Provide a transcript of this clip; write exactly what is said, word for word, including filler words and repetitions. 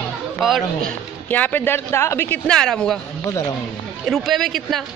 और यहाँ पे दर्द था, अभी कितना आराम हुआ? बहुत आराम हुआ। रुपए में कितना?